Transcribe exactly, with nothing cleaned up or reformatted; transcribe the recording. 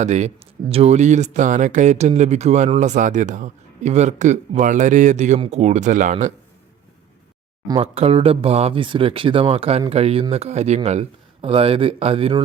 അതെ, ജോലിയിൽ സ്ഥാനക്കയറ്റം ലഭിക്കുവാനുള്ള സാധ്യത ഇവർക്ക് വളരെയധികം കൂടുതലാണ്. മക്കളുടെ ഭാവി സുരക്ഷിതമാക്കാൻ കഴിയുന്ന കാര്യങ്ങൾ, അതായത് അതിനുള്ള.